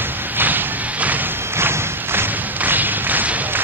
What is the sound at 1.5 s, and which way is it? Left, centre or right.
Thump, right.